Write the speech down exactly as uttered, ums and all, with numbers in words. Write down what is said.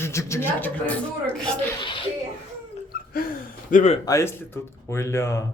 Я придурок, але ти. Диви, а если тут? Ой, ля.